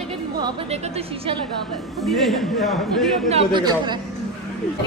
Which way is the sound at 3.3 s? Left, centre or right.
Centre.